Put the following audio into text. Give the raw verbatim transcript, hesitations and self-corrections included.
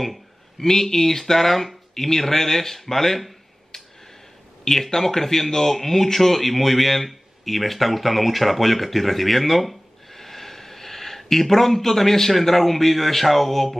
Mi Instagram y mis redes, ¿vale? Y estamos creciendo mucho y muy bien, y me está gustando mucho el apoyo que estoy recibiendo. Y pronto también se vendrá algún vídeo de desahogo.